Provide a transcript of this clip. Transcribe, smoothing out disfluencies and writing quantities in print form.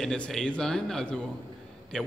NSA sein, also der